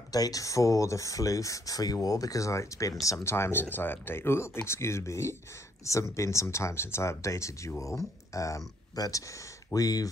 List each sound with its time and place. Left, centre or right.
0.1 s speech: left
3.3 s speech: left